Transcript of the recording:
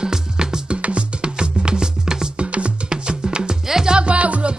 E jọ gua Urhobo